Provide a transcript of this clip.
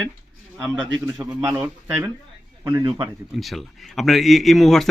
আমরা যে কোনো সময় মাল চাইবেন কন্টিনিউ পাঠাইতে পারব। ইনশাল্লাহ। আপনার ইমো হোয়াটসঅ্যাপ।